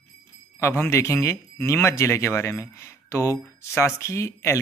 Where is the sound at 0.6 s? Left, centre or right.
Left.